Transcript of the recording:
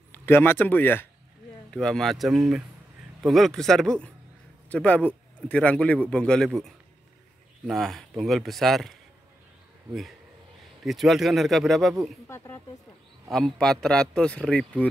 Dua macam Bu ya? Iya. Dua macam. Bonggol besar Bu. Coba Bu, dirangkuli Bu bonggolnya Bu. Nah, bonggol besar. Wih. Dijual dengan harga berapa Bu? 400 Pak. 400.000.